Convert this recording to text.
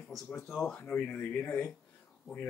Por supuesto, no viene de ahí, viene de